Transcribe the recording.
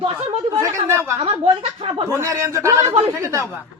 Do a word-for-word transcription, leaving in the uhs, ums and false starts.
দশের মধ্যে বলে সেখানে নাও গা। আমার বলিকা খারাপ বলবে না। ধনিয়ার এনজিও টাকা তুই আমার বলিস সেখানে দাও গা।